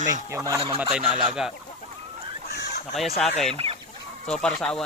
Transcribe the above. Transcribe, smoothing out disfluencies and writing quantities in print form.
Yung mga namamatay na alaga. No, kaya sa akin, so para sa awa.